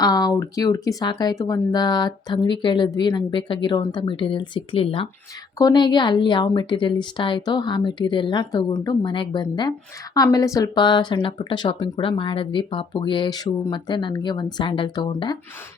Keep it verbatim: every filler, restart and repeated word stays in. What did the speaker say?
ಹುಡ್ಕಿ ಹುಡ್ಕಿ ಸಾಕಾಯಿತು. ಒಂದು ಹತ್ತು ಅಂಗಡಿ ಕೇಳಿದ್ವಿ, ನಂಗೆ ಬೇಕಾಗಿರೋವಂಥ ಮೆಟೀರಿಯಲ್ ಸಿಕ್ಕಲಿಲ್ಲ. ಕೊನೆಗೆ ಅಲ್ಲಿ ಯಾವ ಮೆಟೀರಿಯಲ್ ಇಷ್ಟ ಆಯಿತೋ ಆ ಮೆಟೀರಿಯಲ್ನ ತೊಗೊಂಡು ಮನೆಗೆ ಬಂದೆ. ಆಮೇಲೆ ಸ್ವಲ್ಪ ಸಣ್ಣ ಪುಟ್ಟ ಶಾಪಿಂಗ್ ಕೂಡ ಮಾಡಿದ್ವಿ. ಪಾಪುಗೆ ಶೂ ಮತ್ತು ನನಗೆ ಒಂದು ಸ್ಯಾಂಡಲ್ ತೊಗೊಂಡೆ.